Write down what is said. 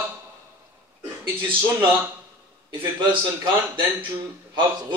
It is sunnah, if a person can't, then to have